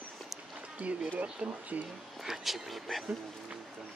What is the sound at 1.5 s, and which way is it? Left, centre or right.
Speech, right.